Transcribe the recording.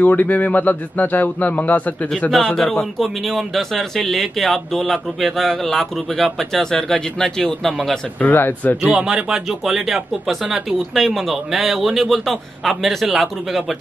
COD में मतलब जितना चाहे उतना मंगा सकते हैं, जैसे 10,000 अगर उनको मिनिमम 10,000 से लेके आप 2 लाख रुपए तक, लाख रुपए का, 50,000 का, जितना चाहिए उतना मंगा सकते हो। राइट सर, जो हमारे पास जो क्वालिटी आपको पसंद आती है उतना ही मंगाओ। मैं वो नहीं बोलता हूँ आप मेरे से लाख रुपए का।